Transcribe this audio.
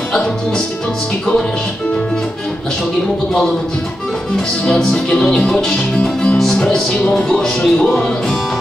А тут институтский кореш нашел ему подмолот. Сняться в кино не хочешь? Спросил он Гошу, и вот.